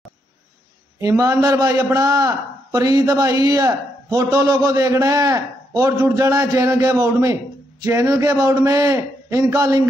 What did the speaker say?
ईमानदार भाई अपना प्रीत भाई फोटो लोगो देखना है और जुड़ जाना है चैनल के अबाउट में। चैनल के अबाउट में इनका लिंक।